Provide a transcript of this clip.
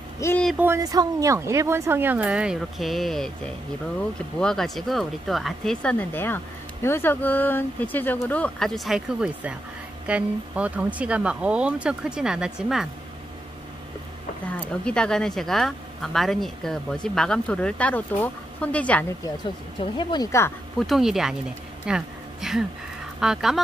일본 성형을 이렇게 이제 이렇게 모아가지고 우리 또 아트 했었는데요. 이 녀석은 대체적으로 아주 잘 크고 있어요. 그러니까 뭐 덩치가 막 엄청 크진 않았지만, 자, 여기다가는 제가 마른이 그 뭐지 마감토를 따로 또 손대지 않을게요. 저거 해보니까 보통 일이 아니네. 아, 까만.